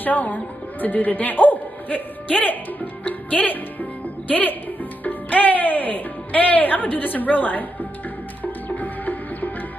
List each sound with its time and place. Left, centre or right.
0.0 s speech: left
3.0 s music: left
4.3 s speech: left
8.5 s music: left